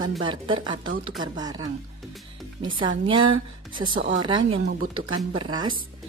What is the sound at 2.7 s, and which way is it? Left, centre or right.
Speech, centre.